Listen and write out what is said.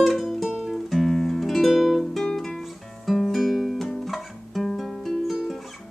(no speech)